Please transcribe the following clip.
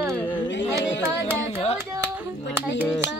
Happy birthday to you. Happy.